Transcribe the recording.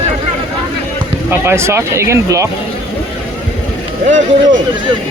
Papai shot, again block.